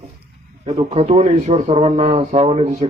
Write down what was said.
या दुःखातून ईश्वर सर्वांना सावरण्याची शक्ती.